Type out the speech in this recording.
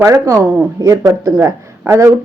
பழக்கம் ஏற்படுத்துங்க. அதை.